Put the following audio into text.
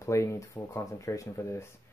Play needs full concentration for this.